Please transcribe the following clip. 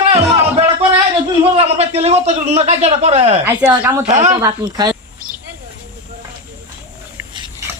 বেড়া করে রে তুই হল আমার বাড়িতে লেগে তো না কাজটা করে। আইসা কামত খাই, ভাত খাই।